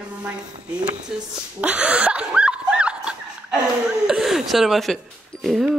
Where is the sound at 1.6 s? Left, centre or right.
Right.